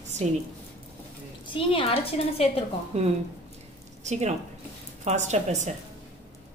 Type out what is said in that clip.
சீனி. சீனி அரைச்சி தானே சேர்த்துருக்கோம். ம், சீக்கிரம் ஃபாஸ்ட்டாக பேச.